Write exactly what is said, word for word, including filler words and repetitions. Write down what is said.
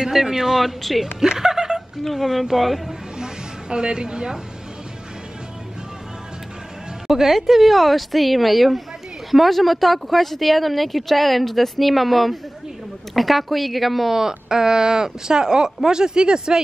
Vidite mi oči. Mnogo me bole. Alergija. Pogledajte vi ovo što imaju. Možemo to ako hoćete jednom neki challenge da snimamo kako igramo, uh, šta, o, može da se igra sve.